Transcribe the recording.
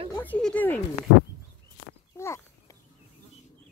What are you doing? Look.